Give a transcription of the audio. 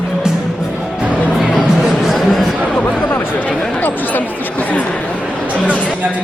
Dobra, dogadamy się jeszcze, nie? No, przecież tam jesteś kuzynem. Przede wszystkim jakie